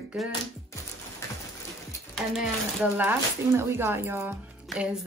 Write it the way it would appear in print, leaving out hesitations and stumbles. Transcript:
Good. And then the last thing that we got, y'all, is